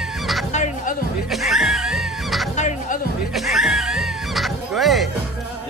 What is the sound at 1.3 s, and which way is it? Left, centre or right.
Music, centre.